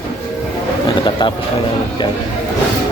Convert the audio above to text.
Ay, natatapos na lang siya.